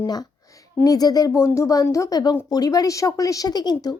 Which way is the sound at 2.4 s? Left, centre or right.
Left.